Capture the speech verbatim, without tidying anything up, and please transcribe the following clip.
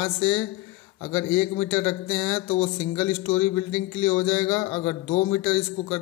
से अगर एक मीटर रखते हैं तो वो single storey building के लिए हो जाएगा। अगर दो मीटर इसको कर।